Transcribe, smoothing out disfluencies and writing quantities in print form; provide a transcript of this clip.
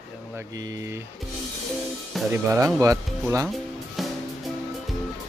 Yang lagi cari barang buat pulang.